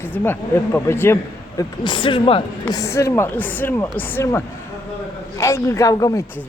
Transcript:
Kızıma öp babacığım. Öp, ısırma, ısırma, ısırma, ısırma. Her gün kavga mı edeceğiz?